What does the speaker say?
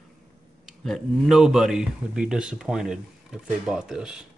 that nobody would be disappointed if they bought this.